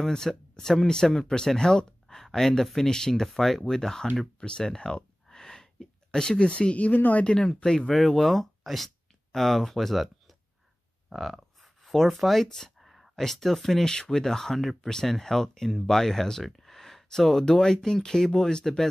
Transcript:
77% health. I end up finishing the fight with 100% health. As you can see, even though I didn't play very well, what's that? 4 fights, I still finished with 100% health in Biohazard. So do I think Cable is the best?